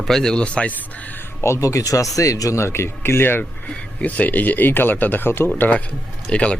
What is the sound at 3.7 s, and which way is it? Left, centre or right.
Speech, left.